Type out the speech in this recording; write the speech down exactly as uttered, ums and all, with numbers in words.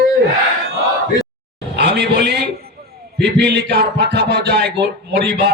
আমি বলি, পিপিলিকার পাখা বাজায় মরিবা।